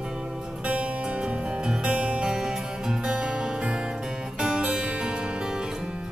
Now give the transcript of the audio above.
(no speech)